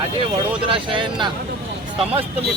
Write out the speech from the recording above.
આજે વડોદરા શહેરના સમસ્ત